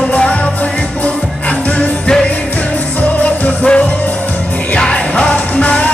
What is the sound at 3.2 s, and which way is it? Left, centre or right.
Music, left.